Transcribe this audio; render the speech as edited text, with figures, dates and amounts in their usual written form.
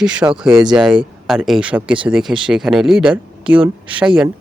শক হয়ে যায়। আর এই সব কিছু দেখে সেখানে লিডার কিউন, সাইয়ান।